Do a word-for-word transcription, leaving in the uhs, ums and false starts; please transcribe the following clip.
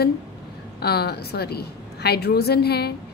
Sorry hydrogen है।